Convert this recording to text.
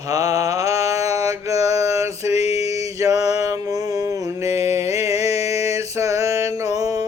ભાગ શ્રી જમુનેશનો.